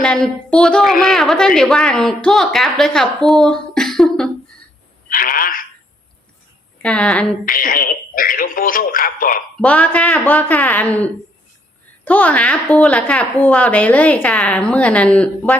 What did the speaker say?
นั้นปู่โทรมาบ่ทันได้ว่างโทรกลับเลยค่ะปู่ หา ค่ะ อัน ให้หลวงปู่โทรกลับบ่ บ่ค่ะ บ่ค่ะ อัน โทรหาปู่ล่ะค่ะ ปู่เว้าได้เลยค่ะ มื้อนั้นบ่